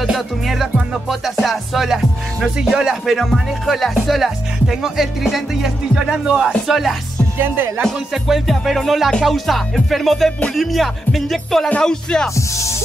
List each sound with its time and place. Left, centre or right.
0.0 s music: centre
7.3 s speech: right
8.1 s music: centre